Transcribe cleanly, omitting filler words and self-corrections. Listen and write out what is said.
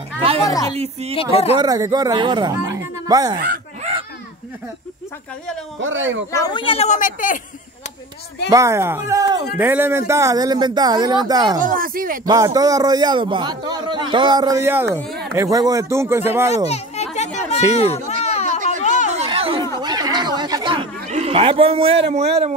Que corra, que corra, que corra. Vaya. Corre, hijo. La uña le voy a meter. Vaya. Dele ventaja, dele ventaja, dele ventaja. Va, todo arrodillado, va. Todo arrodillado. El juego de Tunco encebado. Sí. Vaya pues, mujeres, mujeres, mujeres.